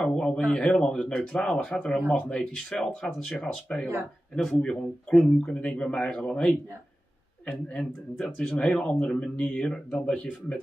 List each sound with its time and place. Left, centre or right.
0.0 s speech: centre
7.8 s speech: centre
8.5 s speech: centre